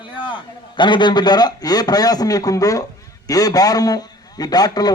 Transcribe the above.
కనుక దేవుని బిడ్డారా, ఏ ప్రయాసం మీకుందో, ఏ భారము ఈ డాక్టర్ల.